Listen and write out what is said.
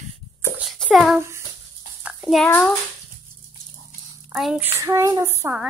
So now I'm trying to find.